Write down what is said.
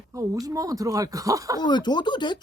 한 50만 원 들어갈까? 저도.